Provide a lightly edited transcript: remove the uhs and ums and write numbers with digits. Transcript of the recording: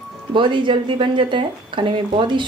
बहुत ही जल्दी बन जाता है, खाने में बहुत ही।